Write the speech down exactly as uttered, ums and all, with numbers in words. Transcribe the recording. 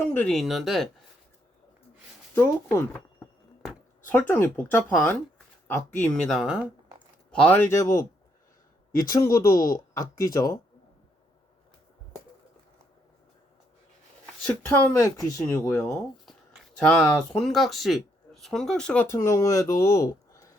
설정들이 있는데 조금 설정이 복잡한 악귀입니다. 바알제붑, 이 친구도 악귀죠. 식탐의 귀신이고요. 자, 손각시. 손각시 같은 경우에도